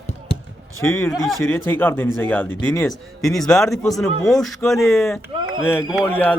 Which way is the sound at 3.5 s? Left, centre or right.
Centre.